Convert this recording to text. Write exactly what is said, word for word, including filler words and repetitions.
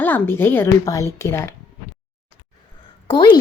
பாலாம்பிகை அருள் பாலிக்கிறார். கோயில்.